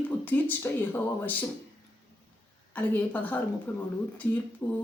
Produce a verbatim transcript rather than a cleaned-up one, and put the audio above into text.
తీర్చుట యెహోవా వశం. అలాగే పదహారు ముప్పై మూడు తీర్పు.